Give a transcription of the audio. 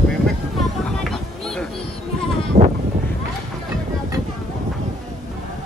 Bebek.